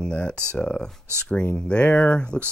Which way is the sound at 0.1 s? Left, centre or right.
Left.